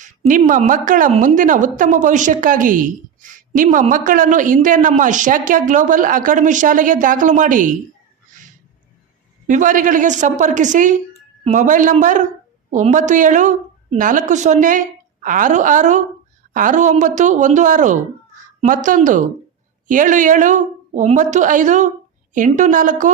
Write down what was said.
ನಿಮ್ಮ ಮಕ್ಕಳ ಮುಂದಿನ ಉತ್ತಮ ಭವಿಷ್ಯಕ್ಕಾಗಿ ನಿಮ್ಮ ಮಕ್ಕಳನ್ನು ಇಂದೇ ನಮ್ಮ ಶಾಕ್ಯ ಗ್ಲೋಬಲ್ ಅಕಾಡೆಮಿ ಶಾಲೆಗೆ ದಾಖಲು ಮಾಡಿ. ವಿವರಗಳಿಗೆ ಸಂಪರ್ಕಿಸಿ. Mobile number 9740666916. ಮತ್ತೊಂದು 779584.